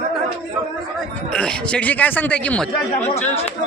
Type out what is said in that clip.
शेठजी, काय सांगताय किंमत?